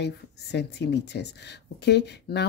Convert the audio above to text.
centimeters. Okay, now.